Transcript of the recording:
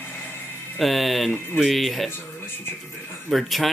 And we're trying.